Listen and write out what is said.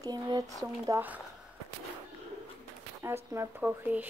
Gehen wir zum Dach. Erstmal brauche ich